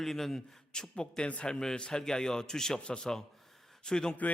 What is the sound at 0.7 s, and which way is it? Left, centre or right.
A man's voice, centre.